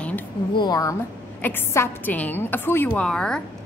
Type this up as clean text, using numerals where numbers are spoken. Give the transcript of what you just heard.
Warm, accepting of who you are.